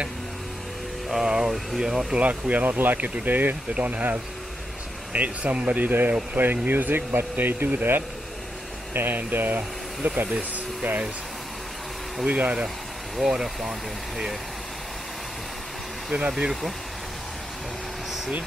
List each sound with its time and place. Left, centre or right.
1.2 s speech: centre
2.1 s speech: right
12.3 s speech: right
12.6 s speech: centre
16.1 s speech: right